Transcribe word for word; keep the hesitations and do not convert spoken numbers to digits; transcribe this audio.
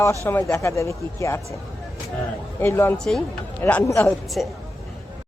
যাওয়ার সময় দেখা যাবে কি কি আছে। এই লঞ্চেই রান্না হচ্ছে।